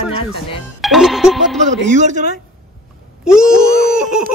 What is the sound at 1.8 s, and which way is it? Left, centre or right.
Speech, right.